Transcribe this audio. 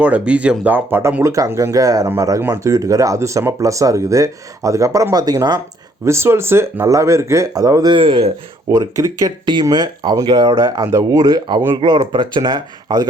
BGM தான் படம் முழுக்க அங்கங்கே நம்ம ரகுமான் தூக்கிட்டு இருக்காரு. அது செம ப்ளஸ்ஸாக இருக்குது. அதுக்கப்புறம் பார்த்தீங்கன்னா விஸ்வல்ஸு நல்லாவே இருக்குது. அதாவது ஒரு கிரிக்கெட் டீமு, அவங்களோட அந்த ஊர், அவங்களுக்குள்ள ஒரு பிரச்சனை, அதுக்கு.